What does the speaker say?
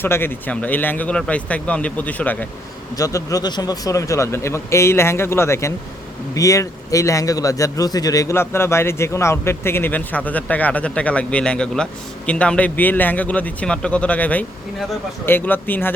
টাকায় দিচ্ছি আমরা। এই লেহেঙ্গাগুলোর প্রাইস থাকবে অনলি 2500 টাকায়। যত দ্রুত সম্ভব শোরুমে চলে আসবেন। এবং এই লেহেঙ্গাগুলো দেখেন, বিয়ের এই লেহেঙ্গাগুলো যা ড্রোসি জোরে, এগুলো আপনারা বাইরে যে কোনো আউটলেট থেকে নেবেন 7000 টাকা 8000 টাকা লাগবে এই লেহেঙ্গাগুলো। কিন্তু আমরা এই বিয়ের লেহেঙ্গাগুলো দিচ্ছি মাত্র কত টাকায় ভাই? 3500। এগুলো 3000।